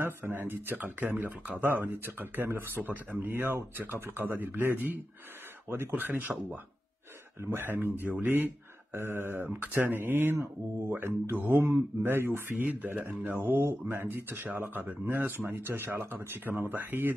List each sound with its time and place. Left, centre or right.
0.0 s speech: right
7.4 s speech: right
13.7 s speech: right
14.0 s speech: right